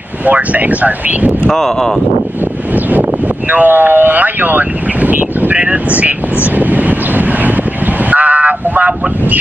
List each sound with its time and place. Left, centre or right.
0.2 s speech: right
1.5 s speech: centre
2.4 s a sound: right
5.9 s speech: right
6.4 s vehicle: right